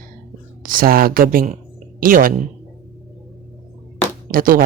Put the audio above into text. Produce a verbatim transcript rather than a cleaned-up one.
Sa gabing iyon, natuwa.